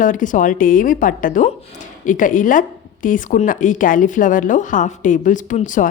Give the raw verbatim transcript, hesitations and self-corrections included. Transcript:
ఫ్లవర్కి salt ఏమీ పట్టదు. ఇక ఇలా తీసుకున్న ఈ క్యాలీఫ్లవర్లో half table spoon salt.